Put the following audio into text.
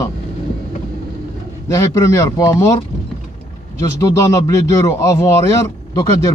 ناحي première poids mort، جوز dos d'âne ب les deux roues avant arrière. دوكا دير.